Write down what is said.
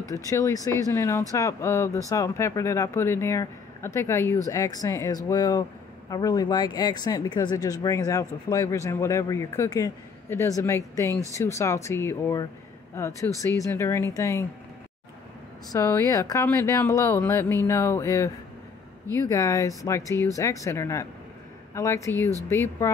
The chili seasoning on top of the salt and pepper that I put in there. I think I use Accent as well. I really like Accent because it just brings out the flavors in whatever you're cooking. It doesn't make things too salty or too seasoned or anything. So yeah, comment down below and let me know if you guys like to use Accent or not. I like to use beef broth.